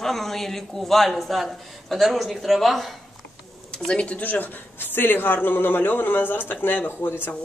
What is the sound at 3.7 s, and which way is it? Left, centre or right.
Speech, centre.